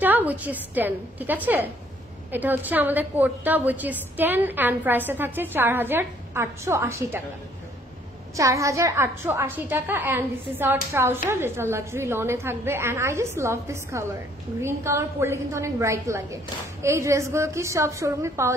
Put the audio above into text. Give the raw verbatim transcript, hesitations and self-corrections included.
Which is ten, ঠিক আছে? এটা হচ্ছে আমাদের কোডটা, which is ten, and প্রাইসটা থাকছে চার হাজার আটশো আশি টাকা, চার হাজার আটশো আশি টাকা। And this is our trouser, যেটা লাক্সারি লনে থাকবে। And I just love this color. Green color পরলে কিন্তু অনেক ব্রাইট লাগে। এই ড্রেসগুলো কি সব শোরুমে পাওয়া?